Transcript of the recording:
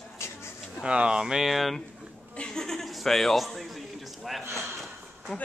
Oh man. Fail. Things that you can just laugh at.